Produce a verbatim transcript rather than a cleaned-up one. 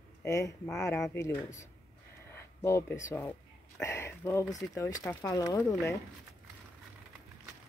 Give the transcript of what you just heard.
É maravilhoso. Bom, pessoal, vamos então estar falando, né?